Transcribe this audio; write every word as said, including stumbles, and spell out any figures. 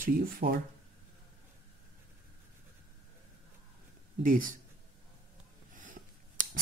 Three for this.